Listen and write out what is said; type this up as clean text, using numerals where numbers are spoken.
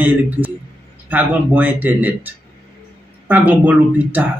Elektrisite, pa gon bon entènèt, pa gon bon lopital.